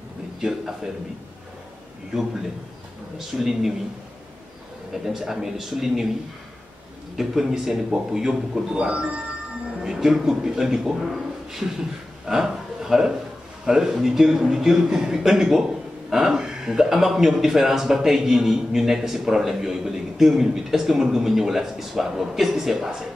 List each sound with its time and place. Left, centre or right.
0.4 s a man's voice: centre
3.2 s a man's voice: centre
4.9 s a man's voice: centre
7.2 s a man's voice: centre
9.8 s a man's voice: centre
11.6 s speech: right
12.3 s a man's voice: centre